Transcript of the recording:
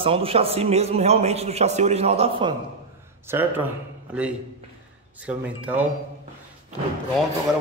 Do chassi mesmo, realmente do chassi original da Fan, certo? Olha aí, escapamentão, tudo pronto. Agora.